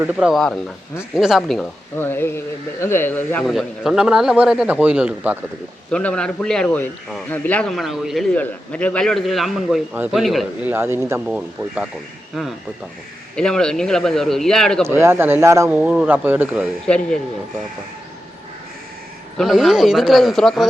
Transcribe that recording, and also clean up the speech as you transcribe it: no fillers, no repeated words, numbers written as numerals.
அப்புறம் வாரேன் நான். நீங்கள் சாப்பிட்டீங்களோ? எங்கே சாப்பிட போனீங்க? தொண்டமனாரில் வேறு என்ன கோயில் இருக்குது பார்க்குறதுக்கு? தொண்டமனாறு பிள்ளையார் கோயில், விலாசமான கோயில் எழுதி வரலாம். மற்ற வல்வடத்தில் அம்மன் கோயில் அது போனீங்களே? இல்லை, அது இனி தான் போகணும், போய் பார்க்கணும். போய் பார்க்கணும். எல்லாம் நீங்கள் அப்போ ஒரு இதாக எடுக்க போகிறோம். தான் எல்லா இடமும் ஊர் ஊர் அப்போ எடுக்கிறது. சரி சரி சரி. அப்போ அப்போ இதுக்குள்ள துறக்கிறது.